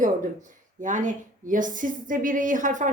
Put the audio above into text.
Gördüm. Yani ya sizde bir İ harfi.